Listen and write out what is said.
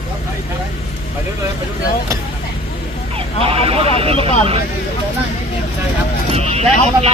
ไปเรื่อยๆไปเรื่อยๆ เอาพวกเราขึ้นมาก่อน แจ้งคนละ